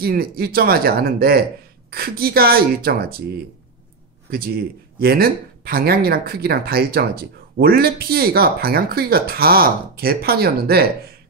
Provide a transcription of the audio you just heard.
일정하지 않은데 크기가 일정하지. 그지? 얘는 방향이랑 크기랑 다 일정하지. 원래 PA가 방향 크기가 다 개판이었는데.